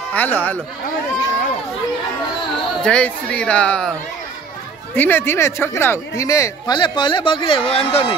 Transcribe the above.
હાલો હાલો, જય શ્રી રામ. ધીમે ધીમે છોકરાઓ, ધીમે, ભલે ભલે બગડે વાંધો નહીં.